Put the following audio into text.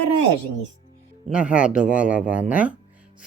Обережність. Нагадувала вона.